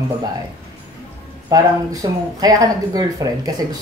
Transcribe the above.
Babae. Parang gusto mo, kaya ka nag-girlfriend kasi gusto